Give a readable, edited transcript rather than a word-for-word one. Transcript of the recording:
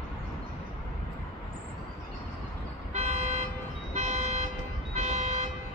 (no speech)